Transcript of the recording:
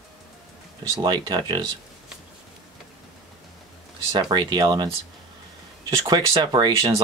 Just light touches. Separate the elements. Just quick separations.